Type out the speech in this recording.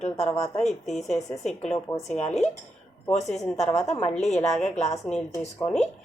తర్వాత ఇది తీసేసి సింక్లో పోసేయాలి. పోసేసిన తర్వాత మళ్ళీ ఇలాగే గ్లాస్ నీళ్ళు తీసుకొని.